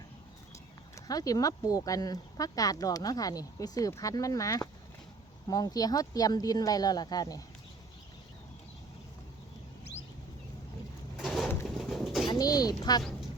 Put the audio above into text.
เขาสิมาปลูกกันผักกาดดอกเนาะค่ะนี่ ไปซื้อพันธุ์มันมา มองที่เขาเตรียมดินไว้แล้วล่ะค่ะนี่ อันนี้ผัก